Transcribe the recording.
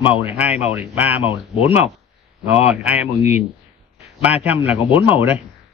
Màu này, hai màu này, ba màu này, bốn màu. Rồi, IE 1300 là có 4 màu ở đây.